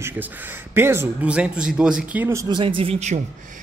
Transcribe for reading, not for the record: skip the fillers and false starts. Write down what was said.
Peso, 212 quilos, 221.